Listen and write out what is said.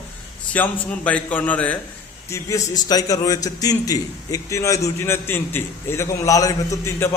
সিয়াম Suman bike কর্নারে TVS striker রয়েছে তিনটি, একটি নয়, দুইটি নয়, তিনটি। এইরকম লালের ভেতর তিনটা।